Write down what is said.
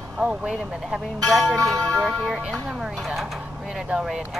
Oh, wait a minute. Having record heat, we're here in the marina, Marina Del Rey, and